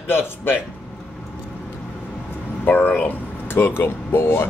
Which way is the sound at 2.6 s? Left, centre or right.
Left.